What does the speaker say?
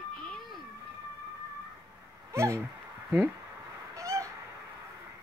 Hmm?